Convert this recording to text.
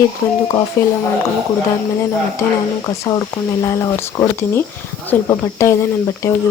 ಎದ್ದು ಬಂದು ಕಾಫಿ ಎಲ್ಲ ಮಾಡ್ಕೊಂಡು ಕುಡ್ದಾದ್ಮೇಲೆ ನಮ್ಮ ಮತ್ತೆ ನಾನು ಕಸ ಹೊಡ್ಕೊಂಡು ಎಲ್ಲ ಎಲ್ಲ ಒರೆಸ್ಕೊಡ್ತೀನಿ. ಸ್ವಲ್ಪ ಬಟ್ಟೆ ಇದೆ, ನಾನು ಬಟ್ಟೆ.